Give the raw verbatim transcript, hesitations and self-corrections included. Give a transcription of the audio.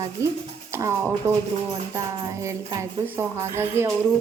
ಹೊರ್ಟೋದ್ರು ಅಂತ ಹೇಳ್ತಾಯಿದ್ರು. ಸೊ ಹಾಗಾಗಿ ಅವರು.